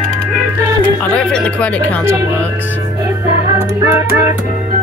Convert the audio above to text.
I don't think the credit counter works.